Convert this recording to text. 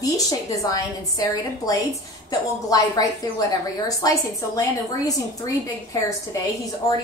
V-shaped design and serrated blades that will glide right through whatever you're slicing. So Landon, we're using 3 big pears today. He's already